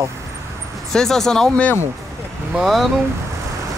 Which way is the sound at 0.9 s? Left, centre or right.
Centre.